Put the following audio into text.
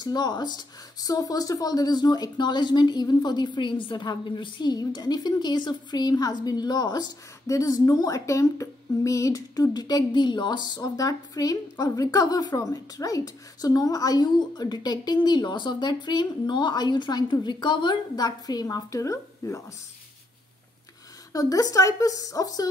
Lost. So first of all, there is no acknowledgement even for the frames that have been received, and if in case a frame has been lost, there is no attempt made to detect the loss of that frame or recover from it, right? So nor are you detecting the loss of that frame, nor are you trying to recover that frame after a loss. Now this type of